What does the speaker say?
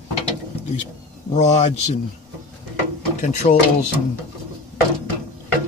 These rods and controls and